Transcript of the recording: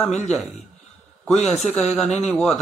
मिल जाएगी। कोई ऐसे कहेगा नहीं नहीं वो।